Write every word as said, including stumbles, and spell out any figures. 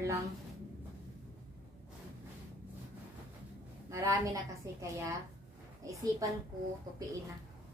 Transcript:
Lang. Marami na kasi kaya naisipan ko tupiin na.